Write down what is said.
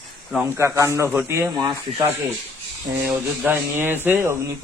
লঙ্কা কাণ্ড ঘটিয়ে মা সীতাকে অযোধ্যায় নিয়ে এসে অগ্নি।